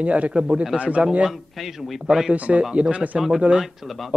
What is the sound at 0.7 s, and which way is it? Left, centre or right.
Speech, right.